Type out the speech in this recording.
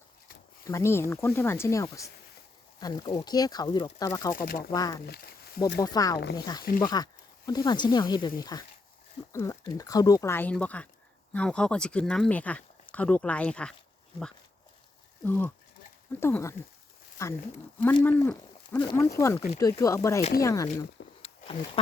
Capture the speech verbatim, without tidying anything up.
บัดนี้อันคนที่บ้าน Channel ก็ อันก็โอเคเขาอยู่ดอกแต่ว่าเขาก็บอกว่าอันบ่บ่ฟ้าวแม่ค่ะ เห็นบ่ค่ะ คนที่บ้าน Channel เฮ็ดแบบนี้ค่ะ เขาโดกลายเห็นบ่ค่ะ เงาเขาก็สิขึ้นน้ำแม่ค่ะ เขาโดกลายค่ะ เห็นบ่ เออ มันต้องอัน อันมันมันมันมันส่วนขึ้นจั่วๆเอาบ่ได้คืออย่างอัน อัน